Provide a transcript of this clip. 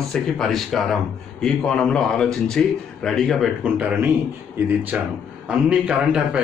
సమస్యకి పరిష్కారం ఈ కోణంలో ఆలోచించి రెడీగా పెట్టుకుంటారని ఇది ఇచ్చాను. అన్ని కరెంట్.